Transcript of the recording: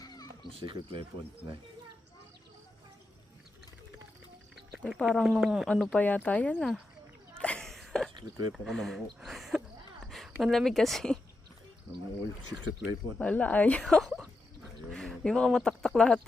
Yung secret weapon. Nay. Eh, parang nung ano pa yata yan ah. Secret weapon ko namuo. Malamig kasi. Namuo yung secret weapon. Wala, ayaw. Ayaw mo. Hindi mo mataktak lahat.